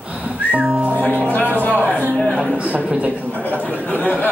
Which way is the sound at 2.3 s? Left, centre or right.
Right.